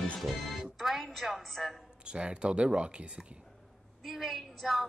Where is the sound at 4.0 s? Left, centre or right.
Centre.